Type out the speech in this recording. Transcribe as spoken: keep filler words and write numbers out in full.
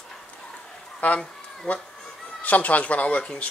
Um, what, sometimes when I work in